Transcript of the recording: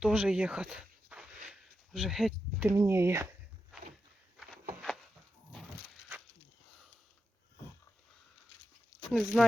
Теж їхати. Вже геть темніє. Не знаю.